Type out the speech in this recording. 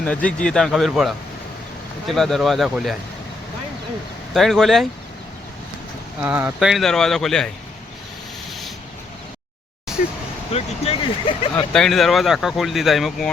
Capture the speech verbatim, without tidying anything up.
નજીક જઈએ ત્યાં ખબર પડે કેટલા દરવાજા ખોલ્યા છે. ત્રણ ખોલ્યા છે? હા, ત્રણ દરવાજા ખોલ્યા છે. હા, ત્રણ દરવાજા આખા ખોલી દીધા એમાં.